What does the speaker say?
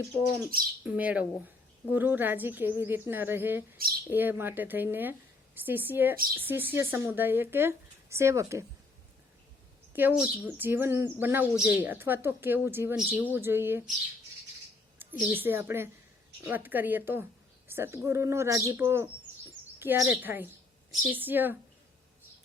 મેળવવો. ગુરુ રાજી કેવી રીતના રહે એ માટે થઈને શિષ્ય સમુદાય કે સેવકે કેવું જીવન બનાવવું જોઈએ અથવા તો કેવું જીવન જીવવું જોઈએ એ વિશે આપણે વાત કરીએ તો સદગુરુનો રાજીપો ક્યારે થાય? શિષ્ય.